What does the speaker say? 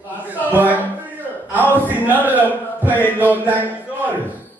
But I don't see none of them playing no 90s artists.